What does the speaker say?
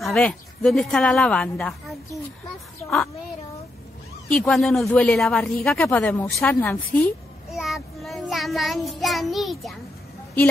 A ver, ¿dónde está la lavanda? Aquí. Ah. Y cuando nos duele la barriga, ¿qué podemos usar, Nancy? La manzanilla. ¿Y